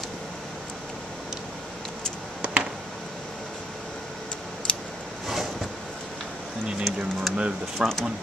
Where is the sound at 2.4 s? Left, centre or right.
Right.